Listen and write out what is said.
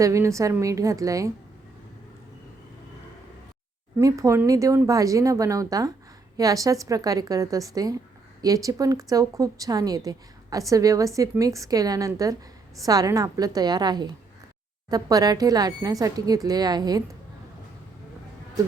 चवीनुसार मीठ घातलं आहे. मी फोडणी देऊन भाजी न बनवता हे अशाच प्रकारे करत असते. याची पण चव खूप छान येते. असं व्यवस्थित मिक्स केल्यानंतर सारण आपलं तयार आहे. आता पराठे लाटण्यासाठी घेतलेले आहेत.